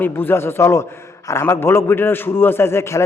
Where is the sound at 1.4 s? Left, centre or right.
Left.